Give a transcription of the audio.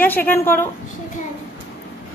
শেখান করো। সেখানে।